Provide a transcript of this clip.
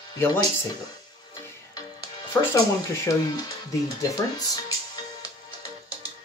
Be a lightsaber. First, I wanted to show you the difference.